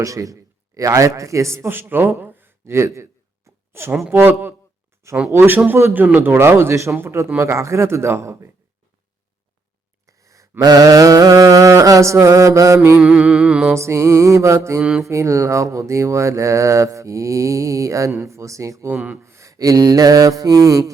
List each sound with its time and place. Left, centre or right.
0.0 s speech: right
2.2 s a sound: right
4.1 s speech: right
5.0 s speech: right
5.4 s speech: right
10.1 s sigh: right
10.7 s speech: right
13.0 s music: centre
13.7 s speech: right
14.8 s music: centre
15.0 s speech: right
19.2 s mantra: right